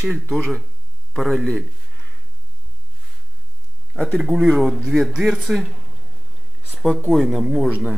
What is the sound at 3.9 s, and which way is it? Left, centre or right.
Speech, centre.